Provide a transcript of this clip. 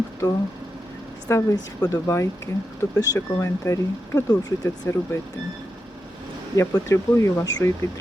Хто ставить вподобайки, хто пише коментарі, продовжуйте це робити. Я потребую вашої підтримки.